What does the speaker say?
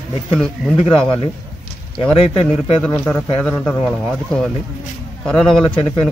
వ్యక్తులు ముందుకు రావాలి. ఎవరైతే నిరుపేదలు ఉంటారో, పేదలు ఉంటారో వాళ్ళని ఆదుకోవాలి. కరోనా వల్ల చనిపోయిన